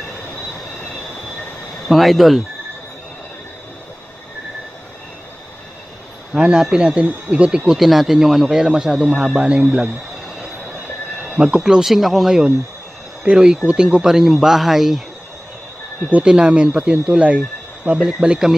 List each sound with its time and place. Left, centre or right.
1.9 s speech: centre
6.3 s speech: centre
7.8 s speech: centre
10.2 s a sound: centre
11.2 s speech: centre
16.1 s speech: centre